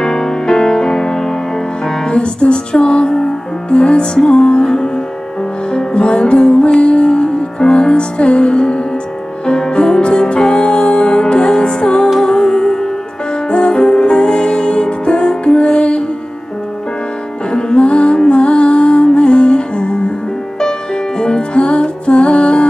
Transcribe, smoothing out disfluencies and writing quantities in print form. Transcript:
Yes, the strong gets more, while the weak ones fade. Empty pockets don't ever make the grade. And Mama may have, and Papa.